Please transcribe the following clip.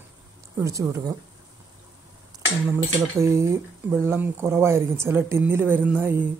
ഒഴിച്ചു കൊടുക്കാം. നമ്മൾ ചിലപ്പോൾ ഈ വെള്ളം കുറവായിരിക്കും, ചില ടിന്നിൽ വരുന്ന ഈ